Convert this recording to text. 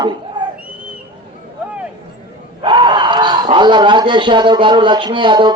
అల్ల రాజేష్ యాదవ్ గారు, లక్ష్మీ యాదవ్.